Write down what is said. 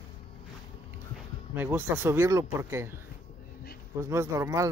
Me gusta subirlo porque pues no es normal.